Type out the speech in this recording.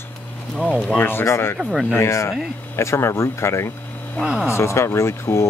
Oh wow, got a, nice, yeah, eh? It's from a root cutting. Wow. So it's got really cool.